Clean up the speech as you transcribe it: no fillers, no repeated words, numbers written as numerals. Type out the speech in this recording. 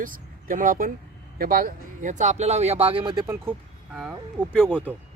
त्यामुळे आपण याचा आपल्याला या बागेमध्ये पण खूप उपयोग होतो.